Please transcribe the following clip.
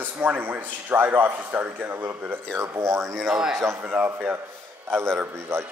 This morning when she dried off, she started getting a little bit of airborne, you know, jumping up. Yeah, I let her be like.